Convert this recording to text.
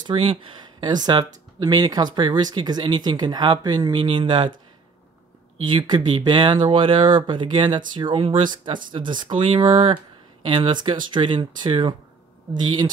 Except the main account's pretty risky because anything can happen, meaning that you could be banned or whatever. But again, that's your own risk. That's the disclaimer. And let's get straight into the